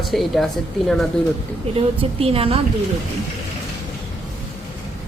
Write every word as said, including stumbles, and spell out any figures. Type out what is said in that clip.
আছে, এটা আছে তিন আনা দুই রত্তি। এটা হচ্ছে তিন আনা দুই রতি।